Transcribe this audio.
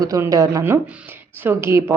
ఉండేవారు నన్ను. సో గీ.